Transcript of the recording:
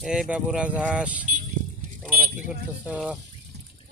এই বাবু রাজহাঁস, তোমরা কি করতেছ?